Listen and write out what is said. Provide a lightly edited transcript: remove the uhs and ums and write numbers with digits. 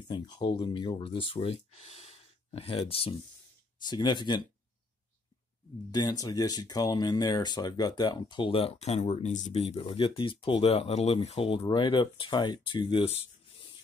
Anything holding me over this way. I had some significant dents, I guess you'd call them, in there, so I've got that one pulled out kind of where it needs to be. But I'll get these pulled out. That'll let me hold right up tight to this.